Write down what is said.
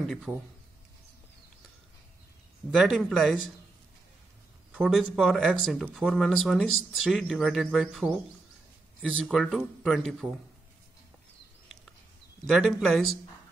24. That implies 4 to the power x into 4 minus 1 is 3 divided by 4 is equal to 24. That implies